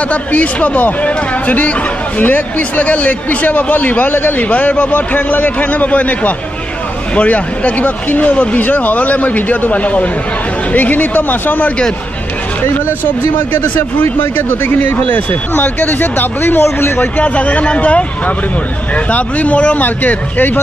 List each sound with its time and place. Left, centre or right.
0.1 s speech: left
14.3 s speech: left
15.0 s speech: left
17.0 s speech: left